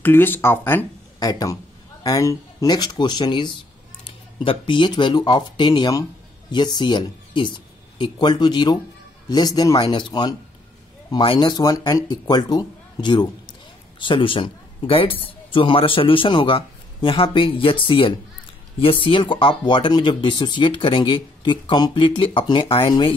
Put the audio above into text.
Nucleus of an atom. And next question is the pH value of 10 m HCl is equal to 0, less than -1, -1 and equal to 0. Solution guides, जो हमारा solution होगा यहाँ पे HCl को आप water में जब dissociate करेंगे तो ये कंप्लीटली अपने आयन में।